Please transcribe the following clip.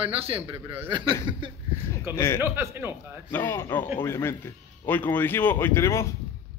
Bueno, no siempre, pero. Cuando se enoja, se enoja. No, no, obviamente. Hoy, como dijimos, hoy tenemos.